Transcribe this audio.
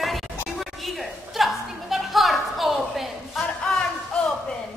Ready. We were eager. Trusting with our hearts open. Our arms open.